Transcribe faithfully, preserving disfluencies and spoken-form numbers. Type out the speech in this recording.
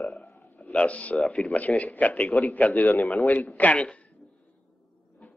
las afirmaciones categóricas de don Emmanuel Kant.